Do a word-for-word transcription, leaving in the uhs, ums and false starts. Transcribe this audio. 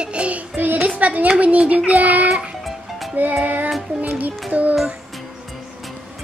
Tuh, jadi sepatunya bunyi juga. Ada lampunya gitu.